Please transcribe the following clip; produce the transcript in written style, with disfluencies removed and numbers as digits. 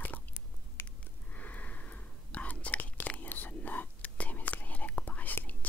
Öncelikle yüzünü temizleyerek başlayacağım.